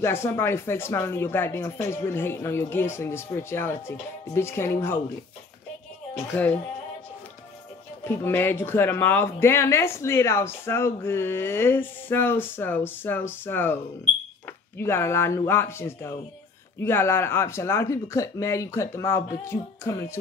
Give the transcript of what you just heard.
Got somebody fake smiling in your goddamn face, really hating on your gifts and your spirituality. The bitch can't even hold it. Okay? People mad you cut them off. Damn, that slid off so good. So. You got a lot of new options, though. You got a lot of options. A lot of people mad you cut them off, but you coming to